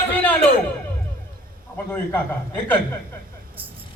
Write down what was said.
વિનાનો. આ બધો એકાકાર એક જ.